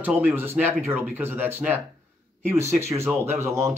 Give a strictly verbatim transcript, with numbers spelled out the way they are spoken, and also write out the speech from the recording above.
Told me it was a snapping turtle because of that snap. He was six years old. That was a long